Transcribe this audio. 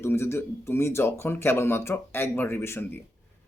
তুমি যখন কেবলমাত্র একবার রিভিশন দিয়ে।